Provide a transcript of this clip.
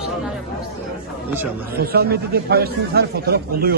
Şeyler yaparsınız. İnşallah. Sosyal medyada paylaştığınız her fotoğraf oluyor.